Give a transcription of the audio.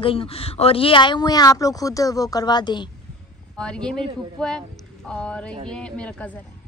गई हूँ और ये आए हुए हैं, आप लोग खुद वो करवा दें। और ये मेरी फुप्पो है और ये मेरा कज़न है।